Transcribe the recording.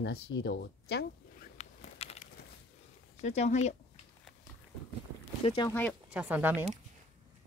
なしろちゃん。しろちゃんおはよう。しろちゃんおはよう。チャーさんダメよ。